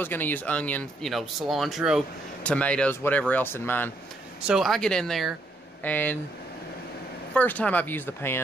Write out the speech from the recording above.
Was going to use onion, you know, cilantro, tomatoes, whatever else in mine. So I get in there, and first time I've used the pan.